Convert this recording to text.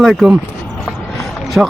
আলাইকুম।